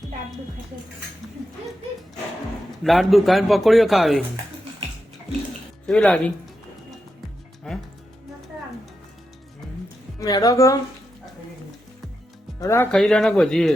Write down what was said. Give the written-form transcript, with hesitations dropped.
દાંત દુખે છે. દાઢ દુખાય, પકોડીઓ ખાવી. કેવી લાગી? હા, મેડો ગો. અરે, ખાઈ રહ્યા બધી.